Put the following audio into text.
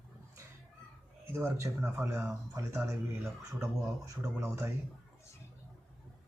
ఇదివరకు చెప్పిన ఫలితాలు వీళ్ళకు సూటబుల్ అవుతాయి.